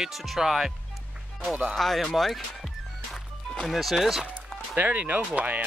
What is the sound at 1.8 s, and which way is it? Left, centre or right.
Speech, centre.